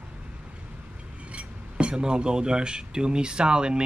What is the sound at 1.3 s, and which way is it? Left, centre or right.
Speech, right.